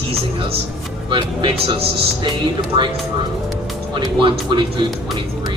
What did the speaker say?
Teasing us, but makes a sustained breakthrough 21, 22, 23.